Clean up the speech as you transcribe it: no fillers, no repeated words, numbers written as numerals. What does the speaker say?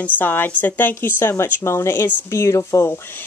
Inside. So thank you so much, Mona. It's beautiful.